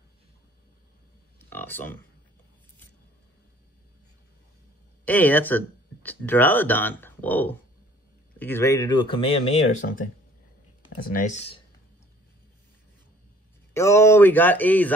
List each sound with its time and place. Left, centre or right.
1.5 s speech: centre
5.0 s speech: centre; by 11.6 s left
13.7 s speech: centre